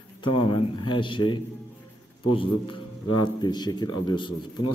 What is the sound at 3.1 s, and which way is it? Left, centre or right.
A man's voice, centre.